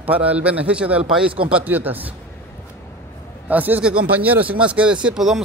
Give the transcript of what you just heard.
Para el beneficio del país, compatriotas. Así es que, compañeros, sin más que decir, pues vamos.